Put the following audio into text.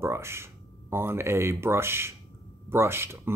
Brush on a brushed